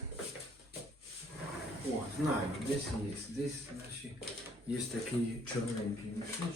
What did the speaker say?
О, знаю, десь є. Десь, значить, є такий чорненький мішечок.